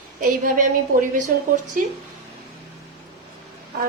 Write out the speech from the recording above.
এইভাবে আমি পরিবেশন করছি। আর